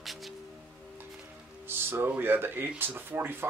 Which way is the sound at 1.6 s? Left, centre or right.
Right.